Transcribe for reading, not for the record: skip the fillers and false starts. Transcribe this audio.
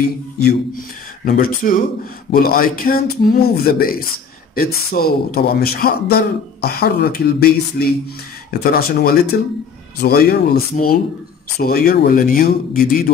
U. Number two بقول I can't move the base, it's so. طبعا مش هقدر أحرك ال base، ليه؟ يا ترى عشان هو little صغير، ولا small صغير، ولا new جديد؟